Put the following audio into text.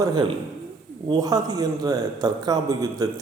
அவர்கள் உஹது என்ற தற்காப்பு யுத்தத்தில்.